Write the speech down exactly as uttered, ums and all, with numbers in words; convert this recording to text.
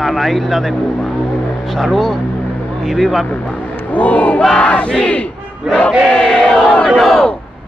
A la isla de Cuba. Salud y viva Cuba. Cuba sí, bloqueo no.